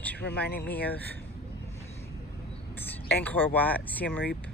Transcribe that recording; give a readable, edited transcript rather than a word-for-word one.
Reminding me of Angkor Wat, Siem Reap.